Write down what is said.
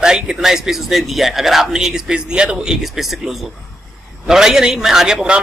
है कि कितना स्पेस उसने दिया है। अगर आपने एक स्पेस दिया तो वो एक स्पेस से क्लोज होगा। घबराइए नहीं, मैं आगे प्रोग्राम।